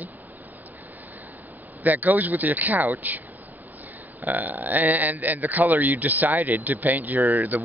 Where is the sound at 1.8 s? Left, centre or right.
Right.